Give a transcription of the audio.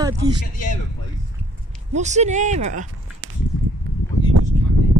Get the airer, please. What's an airer? What, you just can't.